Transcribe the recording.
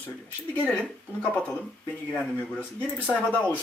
Söylüyor. Şimdi gelelim, bunu kapatalım. Beni ilgilendirmiyor burası. Yeni bir sayfa daha.